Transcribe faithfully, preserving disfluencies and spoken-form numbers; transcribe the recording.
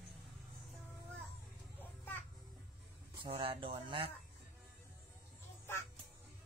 Sora donat.